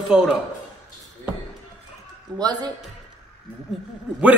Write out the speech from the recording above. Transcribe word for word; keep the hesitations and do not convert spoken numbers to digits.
Photo. Was it? What?